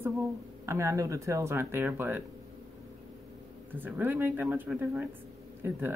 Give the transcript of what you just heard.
I mean, I know the tails aren't there, but does it really make that much of a difference? It does.